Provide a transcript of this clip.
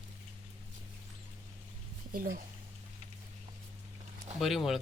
इलो. बरी मळ.